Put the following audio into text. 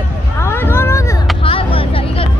I want to go on the high ones that you guys.